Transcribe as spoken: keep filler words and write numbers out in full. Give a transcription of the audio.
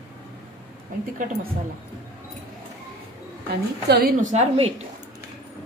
आणि तिखट मसाला आणि चवीनुसार मीठ.